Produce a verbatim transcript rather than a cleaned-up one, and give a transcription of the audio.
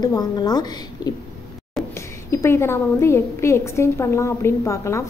வாங்கலாம். இப் இப்போ இதை நாம் வந்து எப்படி எக்ஸ்சேஞ்ச் பண்ணலாம் அப்படின்னு பார்க்கலாம்.